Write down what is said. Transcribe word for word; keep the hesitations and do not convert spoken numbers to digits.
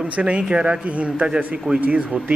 तुमसे नहीं कह रहा कि हीनता जैसी कोई चीज़ होती।